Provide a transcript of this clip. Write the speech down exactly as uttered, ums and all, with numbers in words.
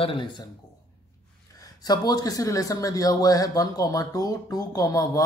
Relation को। Suppose किसी relation में दिया हुआ है one comma two, two comma one.